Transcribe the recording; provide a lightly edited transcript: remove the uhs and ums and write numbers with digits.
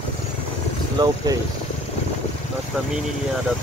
Slow pace. That's the mini, the